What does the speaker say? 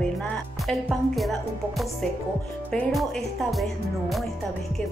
Avena, el pan queda un poco seco, pero esta vez no, esta vez quedó.